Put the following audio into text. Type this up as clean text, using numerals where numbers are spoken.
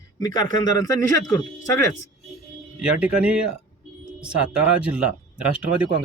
मी कारखानदारांचा निषेध करतो सगळ्याच. या ठिकाणी सातारा जिल्हा राष्ट्रवादी काँग्रेस.